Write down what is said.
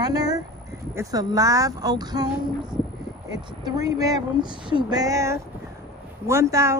Runner. It's a Live Oak Homes. It's 3 bedrooms, 2 baths, 1,000.